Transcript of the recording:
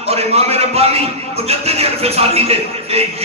اور امام ربانی مجدد الف ثانی نے ایہہ۔